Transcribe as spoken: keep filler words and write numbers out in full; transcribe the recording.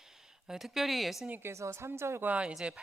특별히 예수님께서 삼 절과 이제